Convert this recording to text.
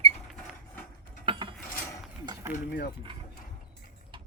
İş bölümü yapmışlar.